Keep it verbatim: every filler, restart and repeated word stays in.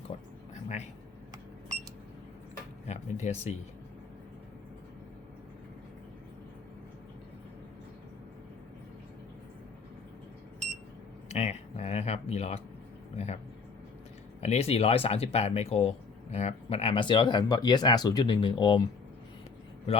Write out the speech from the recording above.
กดไหม ครับเป็น test สี่ แอบนะครับ มี loss นะครับ อันนี้ สี่ร้อยสามสิบแปด ไมโครนะครับ มันอ่านมา สี่ร้อยสามสิบ E S R ศูนย์จุดหนึ่งหนึ่ง โอห์ม